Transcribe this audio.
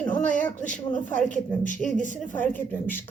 Ona yaklaşımını fark etmemiş, ilgisini fark etmemiş.